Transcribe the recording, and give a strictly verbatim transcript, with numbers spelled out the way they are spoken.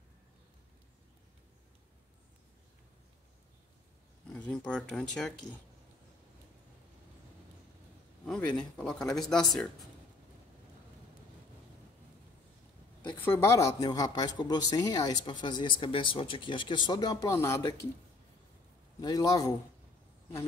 Mas o importante é aqui. Vamos ver, né? Coloca lá e ver se dá certo. Até que foi barato, né? O rapaz cobrou cem reais pra fazer esse cabeçote aqui. Acho que é só deu uma planada aqui, né? E lavou. Mas